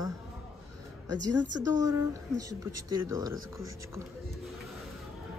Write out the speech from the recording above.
11 долларов, значит, по 4 доллара за кружечку.